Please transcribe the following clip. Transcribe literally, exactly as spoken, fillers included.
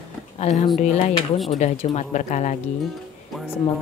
Alhamdulillah ya Bun, udah Jumat berkah lagi. Semoga